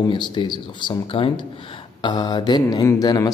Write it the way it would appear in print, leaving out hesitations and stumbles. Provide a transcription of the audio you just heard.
Homeostasis of some kind. Then عندنا.